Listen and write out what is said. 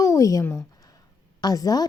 Чуємо. А зараз.